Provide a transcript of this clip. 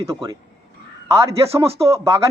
করে। আর যে সমস্ত বাগান।